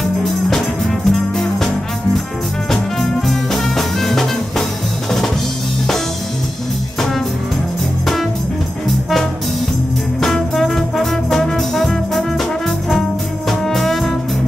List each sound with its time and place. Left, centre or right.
0.0 s music: centre
2.7 s music: centre
10.2 s brass instrument: centre
13.5 s music: centre